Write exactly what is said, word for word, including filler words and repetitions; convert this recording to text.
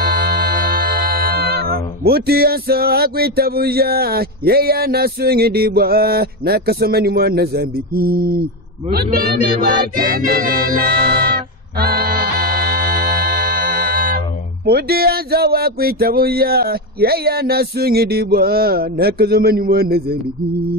Mutu yonso wakwitabuja yeye anasungidibwa nakasoma ni mwana Zambi. Butumbi bwa tshiendelele. Mutu yonso wakwitabuja yeye anasungidibwa nakasoma ni mwana Zambi.